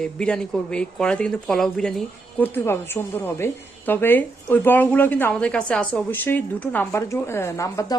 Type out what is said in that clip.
বিরিয়ানি করবে, এই কড়াইতে কিন্তু পোলাও বিরিয়ানি করতে পারবেন, সুন্দর হবে। তবে ওই বড়গুলো কিন্তু আমাদের কাছে আছে। অবশ্যই দুটো নাম্বার দেওয়া।